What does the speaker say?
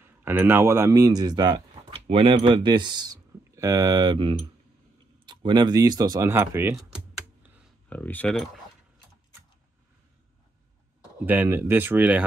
And then now what that means is that whenever the Estop's unhappy, I reset it, then this relay